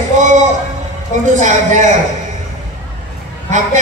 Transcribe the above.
Kodhu sadar. Kakè.